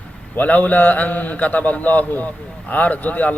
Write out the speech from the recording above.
ওয়ালাউলা আন কাতাবাল্লাহু, আর যদি আল্লাহ।